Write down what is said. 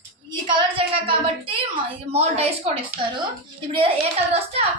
ఈ కలర్ జంగా కాబట్టి మామూలు డైస్ కూడా ఇస్తారు. ఇప్పుడు ఏ కలర్ వస్తే ఆ.